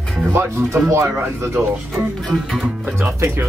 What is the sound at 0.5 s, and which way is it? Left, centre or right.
Speech, right.